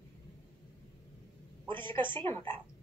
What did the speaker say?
What did you go see him about?